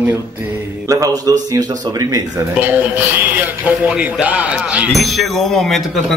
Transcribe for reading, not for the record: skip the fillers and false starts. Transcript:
Meu Deus. Levar os docinhos da sobremesa, né? Bom dia, comunidade! E chegou o momento que eu tanto